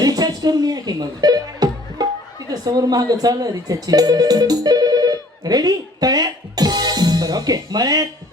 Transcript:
Recharge करून या की मग तिथं समोर माग चालू आहे रिचार्जची. रेडी? तळ्यात. बरं, ओके. मळ्यात.